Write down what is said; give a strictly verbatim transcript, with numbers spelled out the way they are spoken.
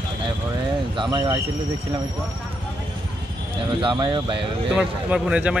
এরপরে জামাই আইছিল, দেখছিলাম একটু, এরপর জামাইও বাইরে। তোমার তোমার বোনের জামাই।